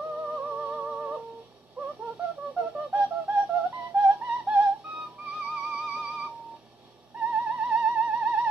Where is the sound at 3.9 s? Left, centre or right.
Right.